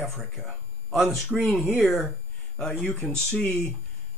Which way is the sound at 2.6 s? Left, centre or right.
Centre.